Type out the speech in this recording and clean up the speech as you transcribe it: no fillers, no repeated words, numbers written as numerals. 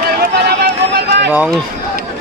এবং।